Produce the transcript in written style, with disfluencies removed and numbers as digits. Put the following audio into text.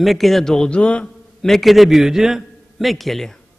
Mekke'de doğdu, Mekke'de büyüdü, Mekkeli.